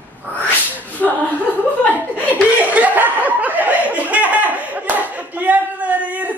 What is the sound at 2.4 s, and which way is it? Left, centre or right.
Chuckle, right.